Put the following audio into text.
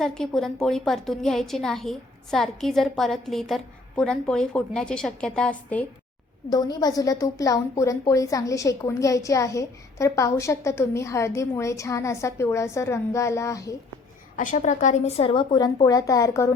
सारखी पुरणपोळी परतून घ्यायची नाही, सारखी जर परतली तर पुरणपोळी फुटण्याची शक्यता असते. दोन्ही बाजूला तूप लावून पुरणपोळी चांगली शेकवून घ्यायची आहे. तर पाहू शकता तुम्ही, हळदीमुळे छान असा पिवळासर रंग आला आहे. अशा प्रकारे मी सर्व पुरणपोळ्या तयार करून.